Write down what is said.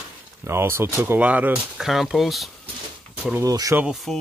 I also took a lot of compost, put a little shovelful